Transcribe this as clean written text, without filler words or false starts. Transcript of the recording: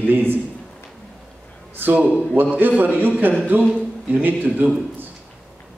Lazy. So whatever you can do, you need to do it.